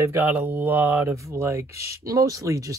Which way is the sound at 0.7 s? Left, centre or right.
Right.